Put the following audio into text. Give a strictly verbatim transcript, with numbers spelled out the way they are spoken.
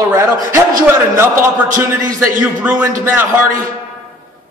Colorado? Haven't you had enough opportunities that you've ruined, Matt Hardy?